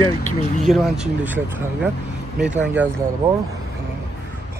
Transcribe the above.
2020-yilda ishlab chiqarilgan, metan gazlari bor.